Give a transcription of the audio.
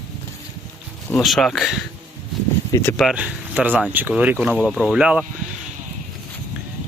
Лошак. І тепер тарзанчик. Торік вона була прогуляла.